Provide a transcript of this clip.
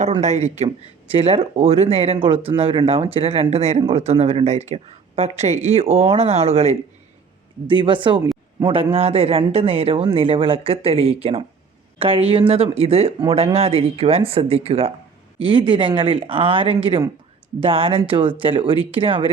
ഉണ്ടായിരിക്കും. ചിലർ ഒരു നേരം കൊളുത്തുന്നവരുണ്ടാവും, ചിലർ 2 നേരം കൊളുത്തുന്നവരുണ്ടായിരിക്കും. പക്ഷേ ഈ ഓണനാളുകളിൽ ദിവസവും മുടങ്ങാതെ 2 നേരവും നിലവിളക്ക് തെളിയിക്കണം. കഴിയുന്നതും ഇത് മുടങ്ങാതിരിക്കുവാൻ ശ്രദ്ധിക്കുക. ഈ ദിനങ്ങളിൽ ആരെങ്കിലും ദാനം ചോദിച്ചാൽ ഒരിക്കലും അവരെ